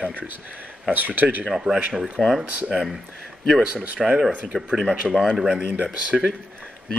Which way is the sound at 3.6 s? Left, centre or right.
Right.